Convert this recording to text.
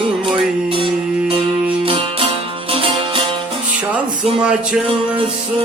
Oy. Şansım açılsın.